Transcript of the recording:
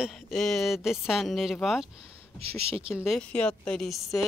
Desenleri var. Şu şekilde fiyatları ise.